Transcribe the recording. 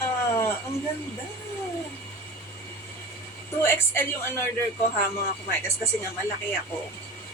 Ang ganda. 2XL yung in-order ko ha, mga kumarites, kasi nga malaki ako.